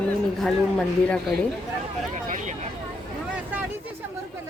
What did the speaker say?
मी निघालो मंदिराकडे. साडीचे 100 रुपये.